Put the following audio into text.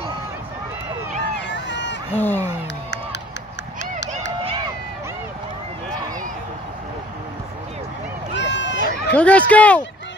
Go, guys, go!